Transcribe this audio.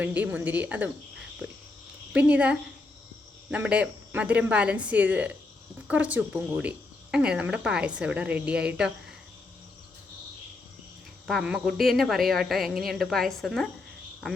മുന്തിരി അതും. പിന്നെ ഇതാ നമ്മുടെ മധുരം ബാലൻസ് ചെയ്ത് കുറച്ച് ഉപ്പും കൂടി. അങ്ങനെ നമ്മുടെ പായസം ഇവിടെ റെഡിയായിട്ടോ. അപ്പം അമ്മക്കുട്ടി തന്നെ പറയുക കേട്ടോ എങ്ങനെയുണ്ട് പായസം എന്ന്.